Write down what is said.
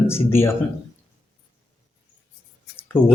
சித்தியாகும். இப்போ.